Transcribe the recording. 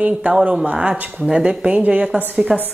Ambiental aromático, né? Depende aí a classificação.